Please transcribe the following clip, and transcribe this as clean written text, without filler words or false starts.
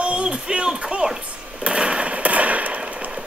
Old-filled corpse.